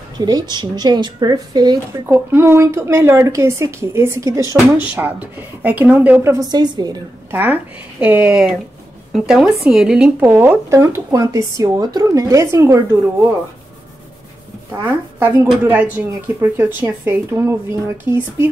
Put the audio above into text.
Direitinho, gente, perfeito. Ficou muito melhor do que esse aqui. Esse aqui deixou manchado. É que não deu pra vocês verem, tá? Então, assim, ele limpou tanto quanto esse outro, né? Desengordurou, tá? Tava engorduradinho aqui porque eu tinha feito um ovinho aqui e espirrou.